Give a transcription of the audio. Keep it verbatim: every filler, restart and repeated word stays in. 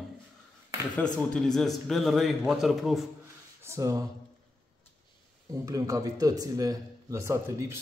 Prefer să utilizez Bel-Ray Waterproof să umplem cavitățile lăsate lipsă.